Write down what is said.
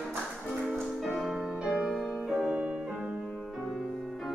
(no speech)